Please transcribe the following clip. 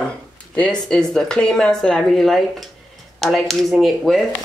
This is the clay mask that I really like. I like using it with.